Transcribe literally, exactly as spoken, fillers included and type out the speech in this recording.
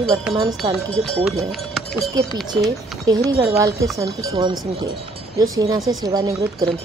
वर्तमान स्थान की जो खोज है उसके पीछे टेहरी गढ़वाल के संत सोहन सिंह थे, जो सेना से सेवानिवृत्त ग्रंथी।